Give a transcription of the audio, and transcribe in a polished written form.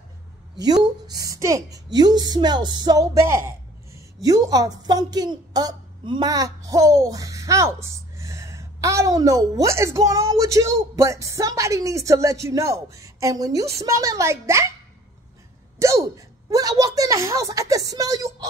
You stink. You smell so bad. You are funking up my whole house. I don't know what is going on with you, but somebody needs to let you know. And when you smelling like that, dude, when I walked in the house, I could smell you.